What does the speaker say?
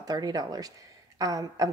$30. I'm